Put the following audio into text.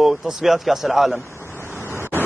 تصفيات كاس العالم.